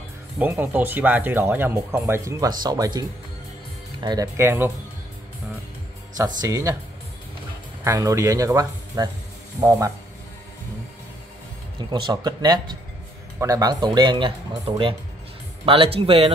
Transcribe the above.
Bốn con Toshiba chữ đỏ nha, 1079 và 679. Đây, đẹp keng luôn. Sạch xỉ nha. Hàng nội địa nha các bác. Đây, bo mặt. Những con sò kích nét. Con này bản tụ đen nha, bản tụ đen. 309V nó.